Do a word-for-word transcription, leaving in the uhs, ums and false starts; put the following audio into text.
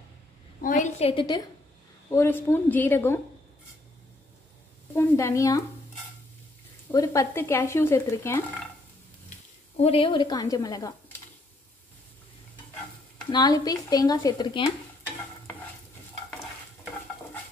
Oil சேர்த்துட்டு ஒரு spoon ஜீரகம், ஸ்பூன் தனியா, ஒரு பத்து கேஷ்யூ சேர்த்துருக்கேன், ஒரே ஒரு காஞ்ச மிளகாய், நாலு பீஸ் தேங்காய் சேர்த்துருக்கேன்.